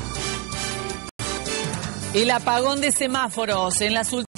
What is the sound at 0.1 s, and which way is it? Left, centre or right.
Music, right.